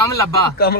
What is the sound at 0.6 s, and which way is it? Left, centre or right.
Speech, left.